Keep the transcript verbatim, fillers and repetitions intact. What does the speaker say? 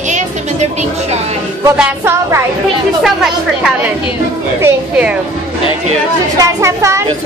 Asked them and they're being shy. Well, that's all right. Thank you so much for coming. Thank you. Thank you. Thank you. Did you guys have fun?